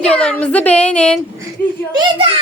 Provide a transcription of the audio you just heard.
Videolarımızı beğenin.